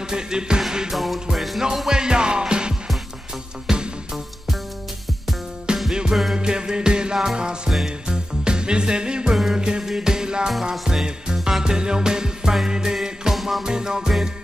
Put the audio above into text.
Take the place without waste. No way, y'all. Me work every day like a slave. Me say me work every day like a slave. I tell you when Friday come and me no get.